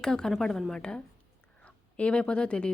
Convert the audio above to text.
కనపడవన్నమాట, ఏమైపోతుందో తెలియదు.